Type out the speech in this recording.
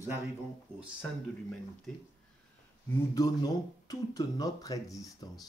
Nous arrivons au sein de l'humanité, nous donnons toute notre existence.